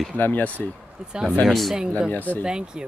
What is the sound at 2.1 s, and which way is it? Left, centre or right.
Speech, left.